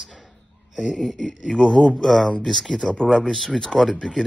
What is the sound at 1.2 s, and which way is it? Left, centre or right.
Speech, left.